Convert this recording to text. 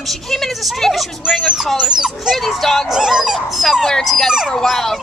She came in as a stray, but she was wearing a collar, so it's clear these dogs were somewhere together for a while.